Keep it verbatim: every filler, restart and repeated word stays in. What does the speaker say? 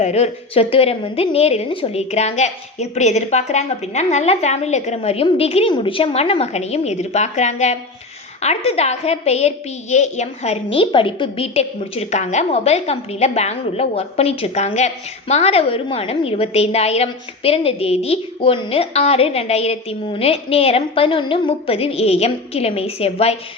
கரூர். சொத்து வரம் வந்து நேரில்னு சொல்லியிருக்கிறாங்க. எப்படி எதிர்பார்க்குறாங்க அப்படின்னா, நல்ல ஃபேமிலியில் இருக்கிற மாதிரியும் டிகிரி முடித்த மணமகனையும் எதிர்பார்க்குறாங்க. அடுத்ததாக பெயர் பிஏஎம் ஹர்னி, படிப்பு பிடெக் முடிச்சிருக்காங்க. மொபைல் கம்பெனியில் பெங்களூரில் ஒர்க் பண்ணிட்டுருக்காங்க. மாத வருமானம் இருபத்தைந்தாயிரம். பிறந்த தேதி ஒன்று ஆறு ரெண்டாயிரத்தி மூணு, நேரம் பதினொன்று முப்பது ஏஎம், கிழமை செவ்வாய்.